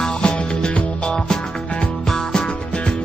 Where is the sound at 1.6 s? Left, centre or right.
Left.